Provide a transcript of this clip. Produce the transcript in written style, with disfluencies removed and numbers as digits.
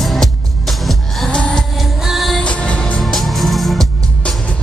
I like.